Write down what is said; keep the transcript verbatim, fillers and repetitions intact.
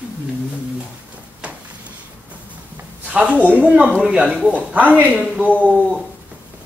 사주 원국만 보는 게 아니고 당해년도.